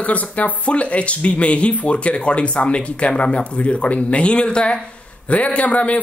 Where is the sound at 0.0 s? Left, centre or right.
Left.